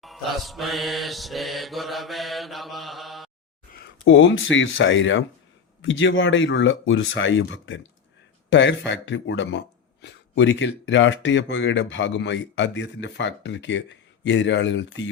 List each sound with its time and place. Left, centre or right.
0.0 s mantra: centre
3.7 s a sound: left
4.0 s speech: left